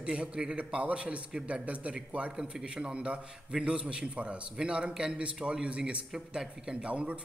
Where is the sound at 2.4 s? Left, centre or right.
Centre.